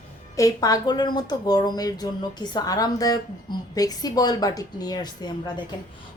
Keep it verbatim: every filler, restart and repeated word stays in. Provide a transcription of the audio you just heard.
এই পাগলের মতো গরমের জন্য কিছু আরামদায়ক বেক্সি বয়েল বাটিক নিয়ে আসছি আমরা। দেখেন।